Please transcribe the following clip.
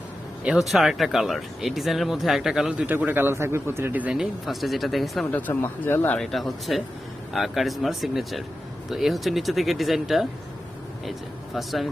এ হচ্ছে আরেকটা কালার, এই ডিজাইনের মধ্যে আরেকটা কালার, দুইটা করে কালার থাকবে প্রতিটা ডিজাইনে। ফার্স্টে যেটা দেখেছিলাম এটা হচ্ছে মাহজাল, আর এটা হচ্ছে কারিজমার সিগনেচার। তো এ হচ্ছে নিচে থেকে ডিজাইনটা। এই যে ফার্স্টে আমি